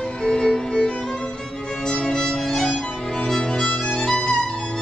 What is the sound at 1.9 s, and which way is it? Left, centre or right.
Violin, centre.